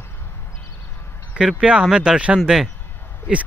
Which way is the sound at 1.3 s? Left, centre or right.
Centre.